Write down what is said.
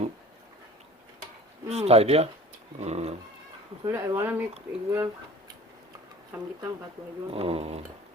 스타일이야? Actually, I wanna make 이거 samgyetang, but I don't.